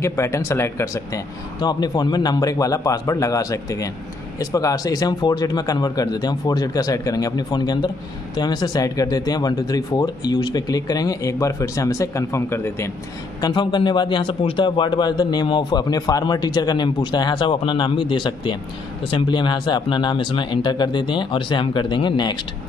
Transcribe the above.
के pattern select कर सकते हैं। तो हम अपने फ़ोन में नंबर 1 वाला पासवर्ड लगा सकते हैं। इस प्रकार से इसे हम 4 डिजिट में कन्वर्ट कर देते हैं। हम 4 डिजिट का सेट करेंगे अपने फ़ोन के अंदर, तो हम इसे सेट कर देते हैं 1234, यूज पे क्लिक करेंगे, एक बार फिर से हम इसे कंफर्म कर देते हैं। कंफर्म करने के बाद यहाँ से पूछता है what was the name of, अपने फार्मर टीचर का नेम पूछता है। यहाँ से आप अपना नाम भी दे सकते हैं। तो सिंपली हम यहाँ से अपना नाम इसमें इंटर कर देते हैं और इसे हम कर देंगे नेक्स्ट।